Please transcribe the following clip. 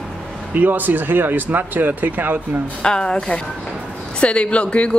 Yours is here. It's not taken out now. Okay. So they block Google.